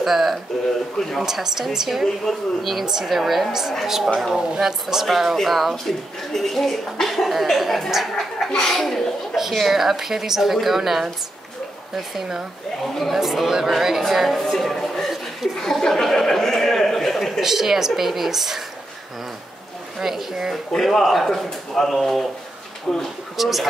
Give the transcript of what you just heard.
The intestines here. You can see the ribs. The spiral. That's the spiral valve. And here, up here, these are the gonads. The female. That's the liver right here. She has babies. Right here. これは Which is